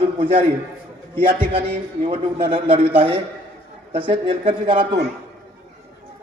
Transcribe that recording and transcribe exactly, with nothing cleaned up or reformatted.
पुजारी ही या ठिकाणी निवडणूक लढ- लढवित आहे. तसेच नेलकरची गणातून.